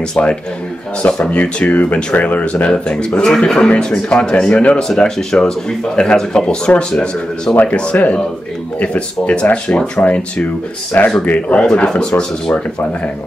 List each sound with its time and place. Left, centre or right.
0.1 s speech: left
4.8 s speech: centre; by 11.6 s left
11.6 s speech: centre